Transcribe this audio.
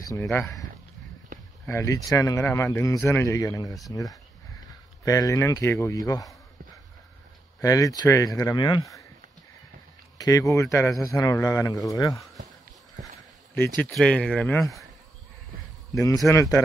있습니다. Ridge라는 건 아마 능선을 얘기하는 것 같습니다. Valley는 계곡이고 valley trail 그러면 계곡을 따라서 산을 올라가는 거고요. Ridge trail 그러면 능선을 따라.